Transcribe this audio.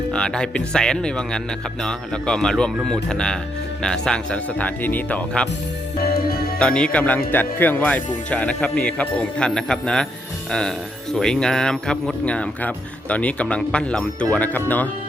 ได้เป็นแสนเลยว่างั้นนะครับเนาะแล้วก็มาร่วมอนุโมทนานะสร้างสรรค์สถานที่นี้ต่อครับ ตอนนี้กำลังจัดเครื่องไหว้บูชานะครับนี่ครับองค์ท่านนะครับนะ สวยงามครับงดงามครับ ตอนนี้กำลังปั้นลำตัวนะครับเนาะ